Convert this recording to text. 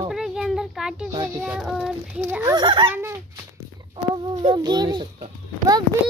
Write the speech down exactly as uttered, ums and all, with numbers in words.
कपड़े के अंदर काटी कर रहा है और फिर अब अचानक वो वो गिर वो।